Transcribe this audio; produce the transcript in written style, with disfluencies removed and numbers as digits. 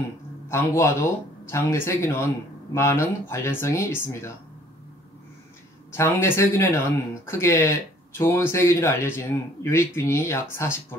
방구와도 장내 세균은 많은 관련성이 있습니다. 장내 세균에는 크게 좋은 세균이라 알려진 유익균이 약 40%,